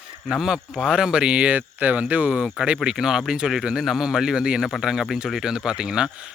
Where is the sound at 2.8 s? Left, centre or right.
Centre.